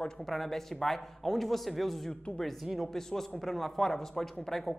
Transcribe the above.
Pode comprar na Best Buy, onde você vê os youtubers indo ou pessoas comprando lá fora, você pode comprar em qualquer